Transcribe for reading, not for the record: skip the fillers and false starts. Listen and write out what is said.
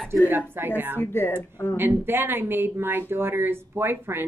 Do it upside down. Yes, you did. And then I made my daughter's boyfriend.